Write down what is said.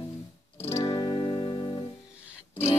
(no speech)